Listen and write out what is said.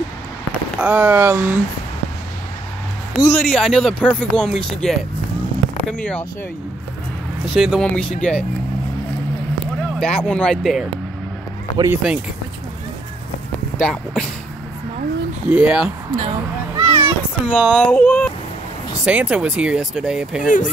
Ooh, Lydia, I know the perfect one we should get. Come here, I'll show you. I'll show you the one we should get. That one right there. What do you think? Which one? That one. The small one? Yeah. No. Small one. Santa was here yesterday, apparently.